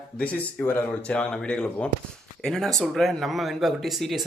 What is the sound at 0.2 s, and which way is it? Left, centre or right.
Speech, left.